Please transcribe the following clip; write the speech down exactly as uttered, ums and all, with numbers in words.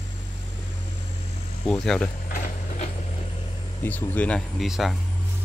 Cua theo đây. Đi xuống dưới này, đi sang.